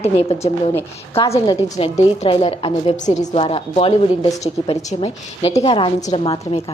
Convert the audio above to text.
నేపథ్యంలోనే కాజల్ నటించిన D trailer అనే వెబ్ సిరీస్ ద్వారా బాలీవుడ్ ఇండస్ట్రీకి పరిచయమై నటిగా రాణించడం మాత్రమే.